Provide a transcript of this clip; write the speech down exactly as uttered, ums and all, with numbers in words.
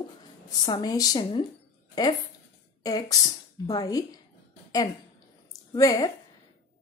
Summation F X by N, where.